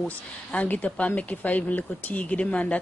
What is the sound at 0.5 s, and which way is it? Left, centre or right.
A man's voice, left.